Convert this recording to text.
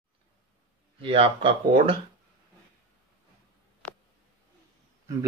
ये आपका कोड।